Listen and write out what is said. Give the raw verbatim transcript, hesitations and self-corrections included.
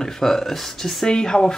It first to see how I